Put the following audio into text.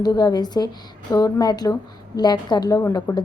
ముందుగా వేసే ఫ్లోర్ మ్యాట్లు బ్లాక్ కలర్లో ఉండకూడదు.